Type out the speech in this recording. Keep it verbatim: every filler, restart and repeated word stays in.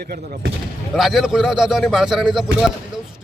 राजे लखुजीराव जाधव आणि म्हाळसाराणीचा पुतळा जिजाऊ.